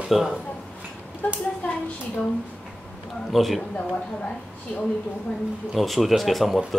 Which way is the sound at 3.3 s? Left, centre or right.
Centre.